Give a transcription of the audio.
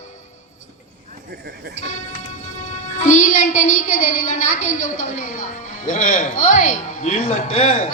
నీళ్ళంటే నీకే తెలియదు, నాకేం చెబుతావు లేదా? ఏమే? ఓయ్. నీళ్ళంటే.